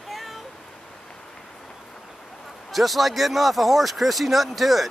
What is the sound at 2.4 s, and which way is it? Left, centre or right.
Speech, centre.